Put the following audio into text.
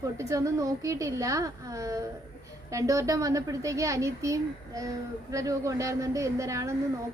പൊട്ടിച്ചൊന്നും നോക്കിയിട്ടില്ല. രണ്ടു വട്ടം വന്നപ്പോഴത്തേക്ക് അനിയത്തിയും പിള്ളേരും ഒക്കെ ഉണ്ടായിരുന്നുണ്ട്. എന്തരാണെന്ന്.